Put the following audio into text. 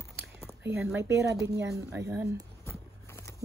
Ayan, may pera din yan. Ayan.